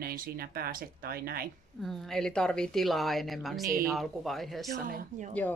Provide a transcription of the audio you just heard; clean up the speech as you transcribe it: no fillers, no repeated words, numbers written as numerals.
Siinä pääse tai näin. Eli tarvii tilaa enemmän siinä alkuvaiheessa. Niin. Joo.